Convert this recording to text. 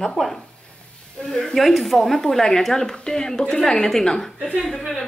På den. Jag är inte van med att bo i lägenhet. Jag har aldrig bott i lägenhet innan. Jag tänkte på det.